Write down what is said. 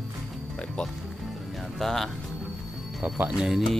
Repot. Ternyata bapaknya ini.